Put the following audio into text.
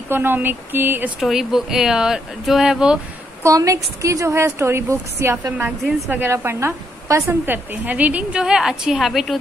Economic की story book जो है वो कॉमिक्स की जो है स्टोरी बुक्स या फिर मैगजीन्स वगैरह पढ़ना पसंद करते हैं। रीडिंग जो है अच्छी हैबिट।